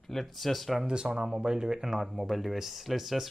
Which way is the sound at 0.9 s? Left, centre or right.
Right.